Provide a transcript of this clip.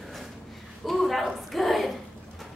Ooh, that looks good.